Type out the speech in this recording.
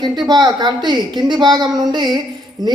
కంటి కింది భాగం నుండి.